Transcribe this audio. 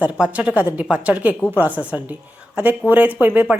పచ్చడి కదండి, పచ్చడికి ఎక్కువ ప్రాసెస్ అండి. అదే కూర అయితే పొయ్యి మీద.